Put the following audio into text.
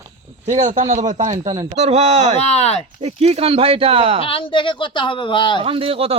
ঠিক আছে, টানা তো ভাই, টানেন টানেন। তোর ভাই, ভাই। এ কি কান ভাই এটা? কান দেখে কথা হবে ভাই। কান দিয়ে কথা।